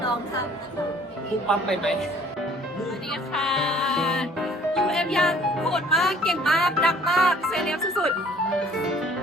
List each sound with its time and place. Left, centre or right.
1.5 s a woman's voice: centre
3.1 s music: centre
8.5 s a woman's voice: centre